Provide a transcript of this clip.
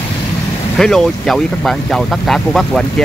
Hello, chào các bạn, chào tất cả cô bác và anh chị.